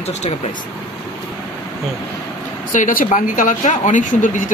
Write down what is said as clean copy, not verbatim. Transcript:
50 টাকা price. So এটা হচ্ছে বাঙ্গি কালারটা, অনেক সুন্দর ডিজিটাল।